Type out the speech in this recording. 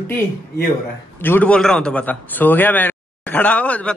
ये हो रहा है। झूठ बोल रहा हूँ तो बता। सो गया मैं, खड़ा हो।